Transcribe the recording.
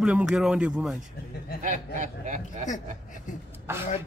Mugero ndebvu manje.